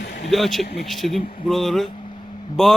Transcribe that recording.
Bir daha çekmek istedim buraları.